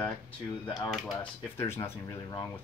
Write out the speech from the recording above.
Back to the hourglass if there's nothing really wrong with